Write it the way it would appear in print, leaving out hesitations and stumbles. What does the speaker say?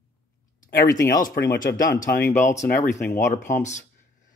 Everything else pretty much I've done, timing belts and everything, water pumps.